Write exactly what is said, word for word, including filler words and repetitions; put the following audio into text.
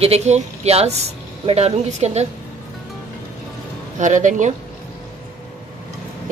ये देखें प्याज मैं डालूंगी इसके अंदर, हरा धनिया।